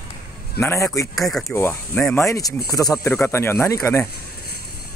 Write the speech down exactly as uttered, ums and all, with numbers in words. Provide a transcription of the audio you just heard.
ななひゃくいっかいか今日は。ね、毎日くださってる方には何かね、